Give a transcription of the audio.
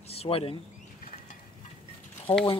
Sweating. Pulling.